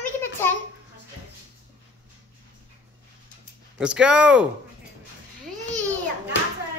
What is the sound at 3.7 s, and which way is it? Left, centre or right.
Speech, centre.